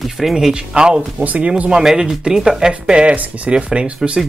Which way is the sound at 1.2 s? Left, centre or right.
Right.